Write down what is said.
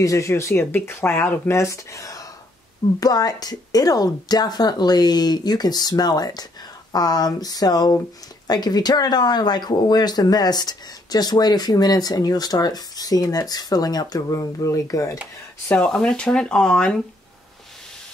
You'll see a big cloud of mist, but it'll definitely, you can smell it. So like if you turn it on, like where's the mist? Just wait a few minutes and you'll start seeing that's filling up the room really good. So I'm going to turn it on.